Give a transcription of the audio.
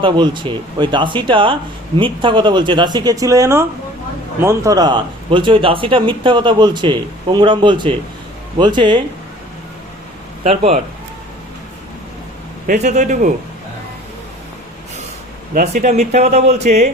বলছে, ওই দাসীটা মিথ্যা কথা বলছে। দাসী কে ছিল যেন? মন্থরা। বলছে ওই দাসীটা মিথ্যা কথা বলছে, পঙ্গুরাম বলছে। বলছে তারপর পেয়েছে তো ওইটুকু? দাসীটা মিথ্যা কথা বলছে।